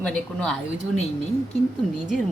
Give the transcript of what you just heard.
মানে কোনো আয়োজনেই নেই, কিন্তু নিজের।